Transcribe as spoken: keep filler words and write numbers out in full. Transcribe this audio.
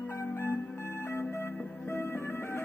(no speech)